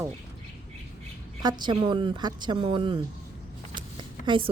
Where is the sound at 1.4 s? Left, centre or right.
Centre.